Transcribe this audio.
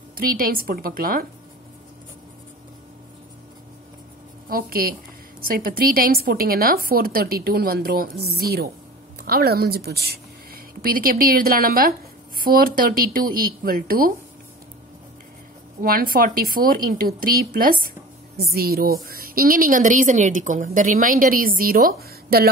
3 times போட்டு பார்க்கலாம். Okay, so இப்போ 3 டைம்ஸ் போட்டிங்கன்னா 432 வந்துடும், 0. அவ்வளோ முடிஞ்சு போச்சு. இப்போ இதுக்கு எப்படி எழுதலாம் நம்ம? 432 equal to 144 into 3 plus 0. இங்கே நீங்கள் அந்த ரீசன் எழுதிக்கோங்க. The remainder is 0. The